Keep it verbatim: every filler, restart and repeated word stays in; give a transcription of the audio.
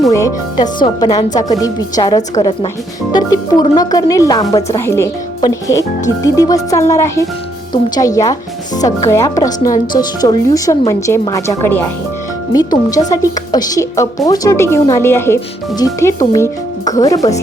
मुळे त्या स्वप्नांचा कधी विचारच करत नाही, तर ती पूर्ण करणे लांबच राहिले. पण हे किती दिवस चालणार आहे? तुमच्या या सगळ्या प्रश्नांचं सोल्युशन म्हणजे माझ्याकडे आहे. मी तुमच्यासाठी एक अशी अपॉर्च्युनिटी घेऊन आली आहे, जिथे तुम्ही घर बसल्या.